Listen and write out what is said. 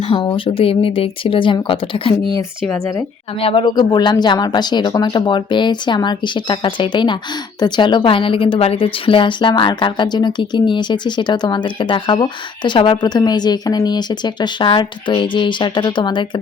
ও শুধু এমনি দেখছিল যে আমি কত টাকা নিয়ে এসেছি বাজারে। আমি আবার ওকে বললাম যে আমার পাশে এরকম একটা বর পেয়েছি, আমার কিসের টাকা চাই, তাই না? তো চলো ফাইনালি কিন্তু বাড়িতে চলে আসলাম। আর কার কার জন্য কী কী নিয়ে এসেছি সেটাও তোমাদেরকে দেখাবো। তো সবার প্রথমে এই যে এখানে নিয়ে এসেছি একটা শার্ট। তো এই যে এই শার্টটা তো তোমাদেরকে